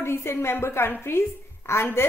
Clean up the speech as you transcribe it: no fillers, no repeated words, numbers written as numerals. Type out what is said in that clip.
Recent member countries, and